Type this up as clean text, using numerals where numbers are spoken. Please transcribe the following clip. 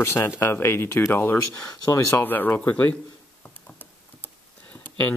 of $82. So let me solve that real quickly. And